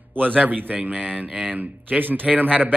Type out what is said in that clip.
was everything, man. And Jayson Tatum had a